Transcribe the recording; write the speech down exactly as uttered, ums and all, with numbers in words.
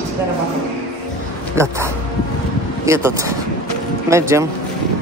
Gata. E tot. Mergem.